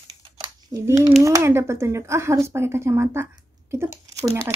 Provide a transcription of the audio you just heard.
Jadi ini ada petunjuk, harus pakai kacamata. Kita punya.